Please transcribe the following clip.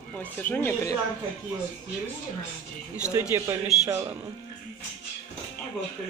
Ой, Сержуня приехал. И что тебе помешало, мам?